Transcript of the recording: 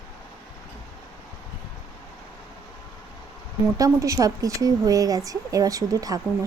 মোটামুটি সব কিছুই হয়ে গেছে, এবার শুধু ঠাকুর।